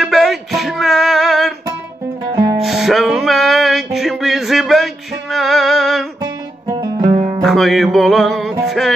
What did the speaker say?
Bekler, sevmek bizi bekler. Kaybolan.